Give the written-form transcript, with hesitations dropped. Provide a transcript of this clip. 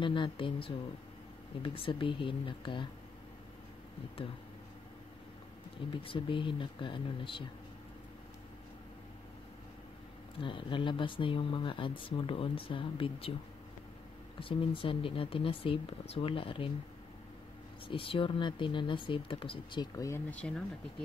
Na natin. So, ibig sabihin naka ito. Ibig sabihin naka ano na siya. Lalabas na yung mga ads mo doon sa video. Kasi minsan di natin na-save, so wala rin. I-sure natin na na-save tapos i-check. O yan na siya, no? Nakikita.